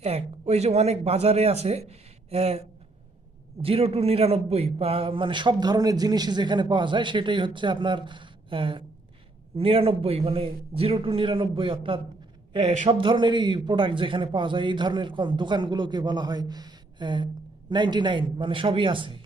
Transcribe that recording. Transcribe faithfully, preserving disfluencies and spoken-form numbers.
এক। ওই যে অনেক বাজারে আছে জিরো টু নিরানব্বই বা মানে সব ধরনের জিনিসই যেখানে পাওয়া যায় সেটাই হচ্ছে আপনার নিরানব্বই, মানে জিরো টু নিরানব্বই, অর্থাৎ সব ধরনেরই প্রোডাক্ট যেখানে পাওয়া যায় এই ধরনের কম দোকানগুলোকে বলা হয় নাইনটি নাইন, মানে সবই আছে।